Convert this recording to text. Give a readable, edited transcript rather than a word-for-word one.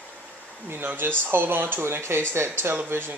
You know, just hold on to it in case that television